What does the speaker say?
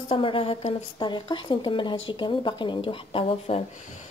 مستمرة هكا نفس الطريقة حتى نكمل هادشي كامل. باقي عندي واحد الطاوه.